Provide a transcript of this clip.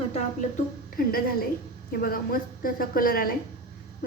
आता आपलं तूप थंड झालं आहे. हे बघा, मस्त असा कलर आला आहे.